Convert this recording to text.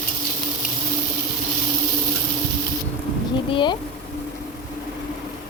ঘি দিয়ে।